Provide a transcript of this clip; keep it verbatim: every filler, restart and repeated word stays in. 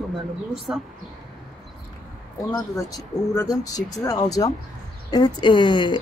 Onlarını bulursam onları da uğradığım çiçekçide alacağım. Evet, e,